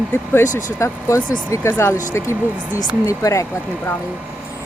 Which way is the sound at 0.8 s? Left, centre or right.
Left.